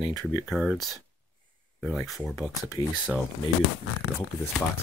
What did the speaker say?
Tribute cards. They're like $4 a piece, so maybe hopefully this box.